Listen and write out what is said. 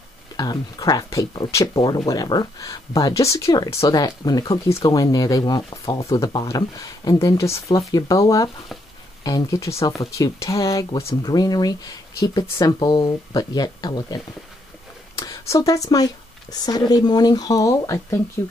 craft paper, chipboard or whatever, but just secure it so that when the cookies go in there, they won't fall through the bottom. And then just fluff your bow up and get yourself a cute tag with some greenery. Keep it simple, but yet elegant. So that's my Saturday morning haul. I thank you.